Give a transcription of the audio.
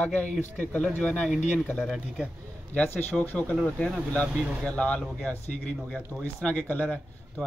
आगे इसके कलर जो है ना इंडियन कलर है, ठीक है। जैसे शोक शोक कलर होते हैं ना, गुलाबी हो गया, लाल हो गया, सी ग्रीन हो गया, तो इस तरह के कलर है। तो।